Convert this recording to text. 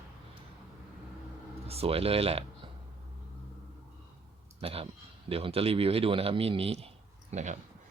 สวยเลยแหละ นะครับ เดี๋ยวผมจะรีวิวให้ดูนะครับ มีดนี้ นะครับ